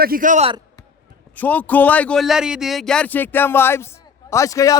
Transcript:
Dakika var. Çok kolay goller yedi. Gerçekten Vibes. Aşkaya.